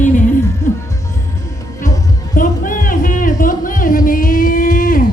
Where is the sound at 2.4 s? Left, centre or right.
Left.